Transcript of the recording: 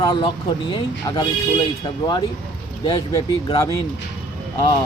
লক্ষ্য নিয়েই আগামী 16ই ফেব্রুয়ারি দেশব্যাপী গ্রামীণ।